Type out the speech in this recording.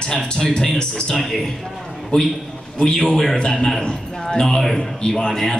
Have two penises, don't you? Were you aware of that, madam? No. No, you are now.